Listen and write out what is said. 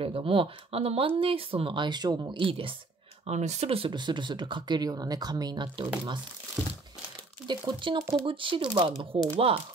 れども、万年筆との相性もいいです。スルスルスルスル書けるようなね、紙になっております。で、こっちの小口シルバーの方は、